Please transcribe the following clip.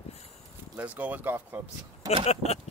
Let's go with golf clubs.